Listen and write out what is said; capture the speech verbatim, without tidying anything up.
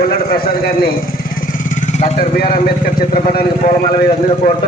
ప్రసాద్ గారిని doctor BR Ambedkar చిత్రపటానికి పూలమాల వేయాల్సిందిగా కోరుతూ.